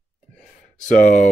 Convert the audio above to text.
So